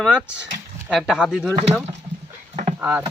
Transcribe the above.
মাছ একটা হাতি ধরেছিলাম, আর।